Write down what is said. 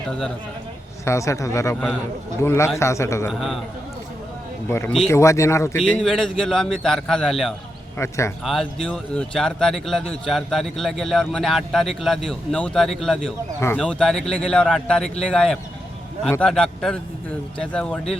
हजाराचा. 66,000 रुपये, 2,66,000 रुपये. हां. बरं, मग केव्हा देणार होते ते? तीन वेळेस गेलो आम्ही तारखा झाल्यावर. आज देऊ, 4 तारीखला देऊ. 4 तारीखला गेल्यावर म्हणे 8 तारीखला देऊ, 9 तारीखला देऊ. 9 तारीखला गेल्यावर 8 तारीखला गायब. आता डॉक्टर त्याचा वडील.